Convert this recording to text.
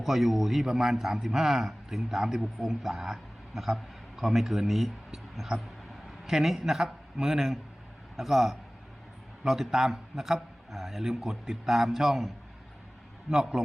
ก็อยู่ที่ประมาณ 35 ถึง 36 องศานะครับ ก็ไม่เกินนี้นะครับ แค่นี้นะครับ มื้อหนึ่งแล้วก็ รอติดตามนะครับอย่าลืมกดติดตามช่อง นอกกรง